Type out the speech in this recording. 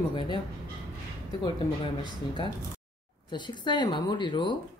먹어야 돼요. 뜨거울 때 먹어야 맛있으니까. 자, 식사의 마무리로.